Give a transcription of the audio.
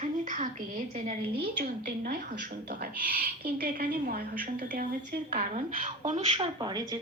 এখানে থাকলে জেনারেলি যন্ত্রের নয় হসন্ত হয়, কিন্তু এখানে ময় হসন্ত দেওয়া হয়েছে কারণ অনুস্বর পরে যে।